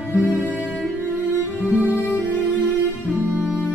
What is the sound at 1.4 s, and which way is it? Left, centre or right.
Music, left.